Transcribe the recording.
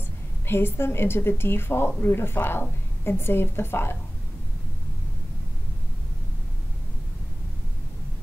Paste them into the default Routa file and save the file.